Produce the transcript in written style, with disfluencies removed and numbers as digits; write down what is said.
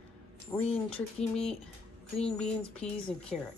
Lean turkey meat, green beans, peas, and carrots.